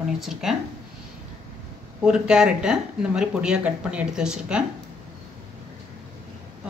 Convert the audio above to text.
பண்ணி வச்சுருக்கேன். ஒரு கேரட்டை இந்த மாதிரி பொடியாக கட் பண்ணி எடுத்து வச்சுருக்கேன்.